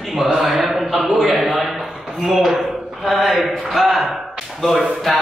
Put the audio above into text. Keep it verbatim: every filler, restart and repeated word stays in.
Mở ra ngoài nhá, không Thầm mũi rồi. Một, hai, ba. Rồi.